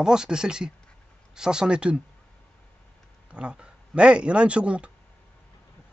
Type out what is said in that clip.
Avant, c'était celle-ci. Ça, c'en est une. Voilà. Mais il y en a une seconde.